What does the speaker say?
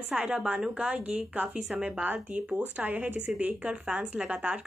सायरा बानो का ये काफ़ी समय बाद ये पोस्ट आया है, जिसे देखकर फैंस लगातार।